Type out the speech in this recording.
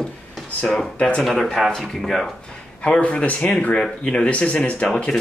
So that's another path you can go. However, for this hand grip, you know, this isn't as delicate as